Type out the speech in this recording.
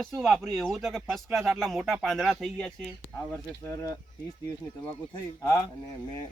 શું વાપર્યું એવું તો કે ફર્સ્ટ ક્લાસ આટલા મોટા પાંદડા થઈ ગયા છે? આ વર્ષે સર 30 દિવસની તમાકુ થઈ અને મેં.